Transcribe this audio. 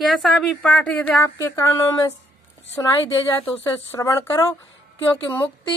कैसा भी पाठ यदि आपके कानों में सुनाई दे जाए तो उसे श्रवण करो, क्योंकि मुक्ति।